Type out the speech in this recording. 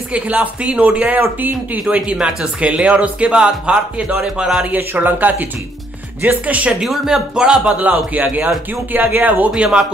के खिलाफ 3 ओडीआई और 3 T20 matches खेलने और उसके बाद भारतीय दौरे पर आ रही है श्रीलंका की टीम, जिसके शेड्यूल में अब बड़ा बदलाव किया गया और क्यों किया गया वो भी हम आपको।